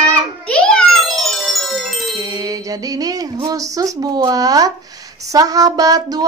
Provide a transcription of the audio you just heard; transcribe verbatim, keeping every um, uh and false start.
Diary. Oke, jadi ini khusus buat sahabat dua.